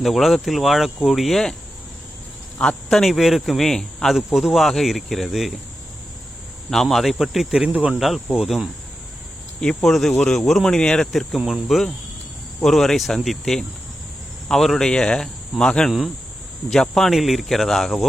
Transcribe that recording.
இந்த உலகத்தில் வாழக்கூடிய அத்தனை பேருக்குமே அது பொதுவாக இருக்கிறது. நாம் அதை பற்றி தெரிந்து கொண்டால் போதும். இப்பொழுது ஒரு மணி நேரத்திற்கு முன்பு ஒருவரை சந்தித்தேன். அவருடைய மகன் ஜப்பானில் இருக்கிறதாகவும்.